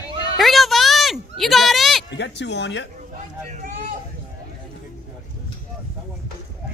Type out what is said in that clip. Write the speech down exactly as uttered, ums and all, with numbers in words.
Here we go, Vaughn! You got it! You got two on you.